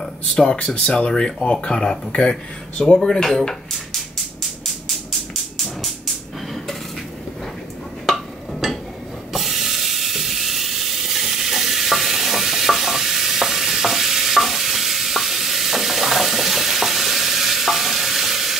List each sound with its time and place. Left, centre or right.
0.3 s speech: centre
3.1 s dishes: centre
4.8 s music: centre
8.1 s a sound: centre